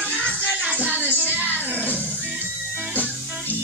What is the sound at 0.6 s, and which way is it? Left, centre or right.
Music, right.